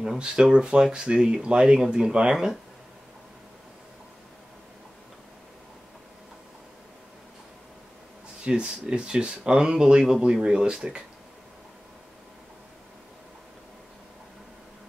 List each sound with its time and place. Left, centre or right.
0.2 s speech: centre
8.5 s speech: centre